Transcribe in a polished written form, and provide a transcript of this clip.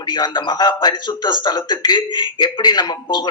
முடியும்? அந்த மகா பரிசுத்த ஸ்தலத்துக்கு எப்படி நம்ம போகணும்?